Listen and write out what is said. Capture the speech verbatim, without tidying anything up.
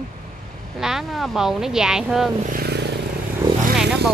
Lá nó bầu nó dài hơn. Con này nó bầu.